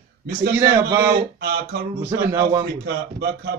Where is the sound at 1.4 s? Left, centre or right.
Right.